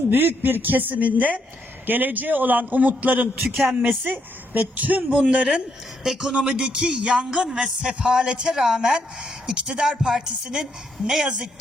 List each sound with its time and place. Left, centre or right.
0.1 s a man's voice: right
3.5 s music: centre
3.8 s a man's voice: right
5.5 s speech: centre
6.1 s speech: centre
6.3 s speech: centre